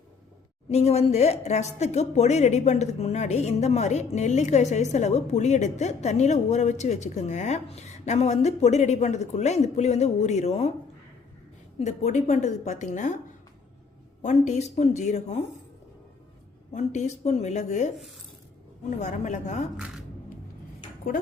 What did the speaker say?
நீங்கள் வந்து ரசத்துக்கு பொடி ரெடி பண்ணுறதுக்கு முன்னாடி இந்த மாதிரி நெல்லிக்காய் சைஸ் அளவு புளி எடுத்து தண்ணியில் ஊற வச்சு வச்சுக்கோங்க. நம்ம வந்து பொடி ரெடி பண்ணுறதுக்குள்ளே இந்த புளி வந்து ஊறிடும். இந்த பொடி பண்ணுறதுக்கு பார்த்திங்கன்னா 1 டீஸ்பூன் ஜீரகம், 1 டீஸ்பூன் மிளகு, 3 வரமிளகாய் கூட.